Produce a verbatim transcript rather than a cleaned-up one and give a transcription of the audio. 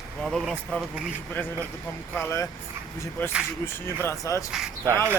Bo na dobrą sprawę powinniśmy pojechać najpierw do Pamukkale i później pojechać, żeby już się nie wracać. Tak. Ale